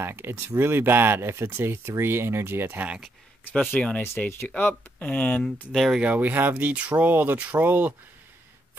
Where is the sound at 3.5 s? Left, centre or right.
Centre.